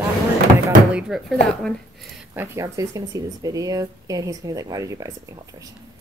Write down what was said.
That one, and I got a lead rope for that one. My fiance is going to see this video and he's going to be like, why did you buy so many halters?